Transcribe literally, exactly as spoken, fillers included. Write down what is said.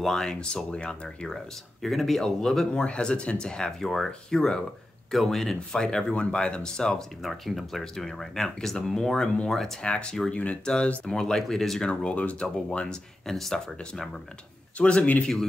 Relying solely on their heroes. You're gonna be a little bit more hesitant to have your hero go in and fight everyone by themselves, even though our kingdom player is doing it right now, because the more and more attacks your unit does, the more likely it is you're gonna roll those double ones and suffer dismemberment. So what does it mean if you lose?